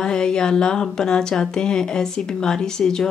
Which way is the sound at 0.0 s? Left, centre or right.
Centre.